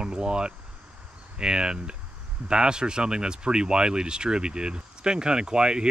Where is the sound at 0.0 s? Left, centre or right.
Right.